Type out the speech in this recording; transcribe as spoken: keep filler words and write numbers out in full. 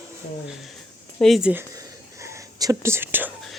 এই যে ছোট্ট ছোট্ট।